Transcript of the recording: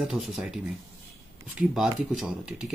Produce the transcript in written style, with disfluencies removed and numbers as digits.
हो सोसाइटी में, उसकी बात ही कुछ और होती है, ठीक है।